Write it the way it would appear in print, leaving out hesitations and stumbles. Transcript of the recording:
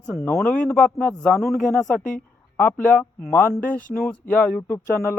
नवनवीन बातम्या जाणून घेण्यासाठी आपल्या माणदेश न्यूज या यूट्यूब चॅनलला.